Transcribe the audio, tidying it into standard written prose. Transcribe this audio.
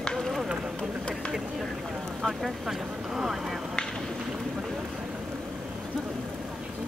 あ、確かに。そうね。